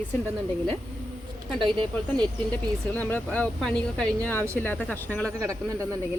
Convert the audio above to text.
Piece ഉണ്ടെന്നുണ്ടെങ്കിൽ കണ്ടോ, ഇതേപോലത്തെ നെറ്റിന്റെ പീസുകൾ നമ്മൾ പണിയൊക്കെ കഴിഞ്ഞ് ആവശ്യമില്ലാത്ത കഷ്ണങ്ങളൊക്കെ കിടക്കുന്നുണ്ടെന്നുണ്ടെങ്കിൽ.